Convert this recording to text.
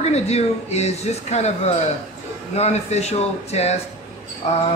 We're going to do is just kind of a non-official test.